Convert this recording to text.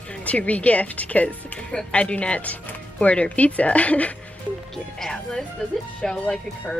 To regift, because I do not order pizza. Atlas, does it show like a curve?